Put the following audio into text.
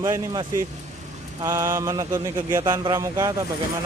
Mbak ini masih menekuni kegiatan pramuka atau bagaimana?